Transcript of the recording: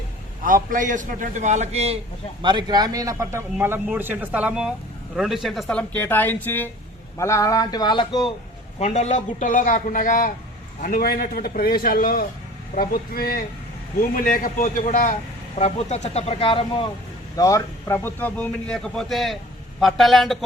Apply చేసుకున్నటువంటి వాళ్ళకి మరి గ్రామీణ పట్ట మళ్ళీ 3 సెంట్ల స్థలము, 2 సెంట్ల స్థలం కేటాయించి మళ్ళీ అలాంటి వాళ్లకు కొండల్లో గుట్టల్లో కాకుండా అనువైనటువంటి ప్రదేశాల్లో ప్రభుత్వమే భూమి లేకపోతే కూడా ప్రభుత్వ చట్ట ప్రకారము ప్రభుత్వ భూమిని లేకపోతే పట్టల్యాండ్.